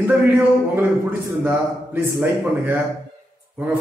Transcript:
இந்த வீடியோ உங்களுக்கு பிடிச்சிருந்தா ப்ளீஸ் லைக் பண்ணுங்க. உங்க